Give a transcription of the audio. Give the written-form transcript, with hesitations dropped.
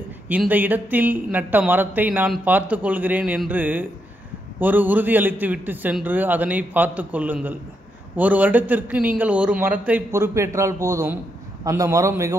இந்த இடத்தில் நட்ட மரத்தை நான் பார்த்து கொள்கிறேன் என்று ஒரு உறுதியளித்து விட்டு சென்று அதனை பார்த்து கொள்ளுங்கள். ஒரு வருடத்திற்கு நீங்கள் ஒரு மரத்தை பொறுப்பேற்றால் போதும், அந்த மரம் மிகவும்.